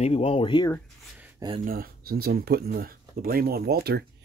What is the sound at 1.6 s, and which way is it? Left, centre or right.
Speech, right.